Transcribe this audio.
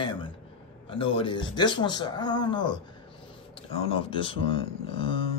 I know it is. This one's, I don't know. I don't know if this one,